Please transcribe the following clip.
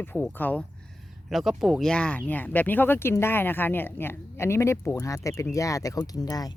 ผูกเขา เราก็ปลูกหญ้าเนี่ย แบบนี้เขาก็กินได้นะคะ เนี่ยอันนี้ไม่ได้ปลูกนะคะแต่เป็นหญ้าแต่เขากินได้